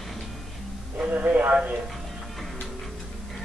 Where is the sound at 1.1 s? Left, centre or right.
Right.